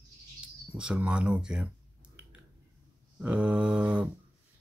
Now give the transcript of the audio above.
मुसलमानों के।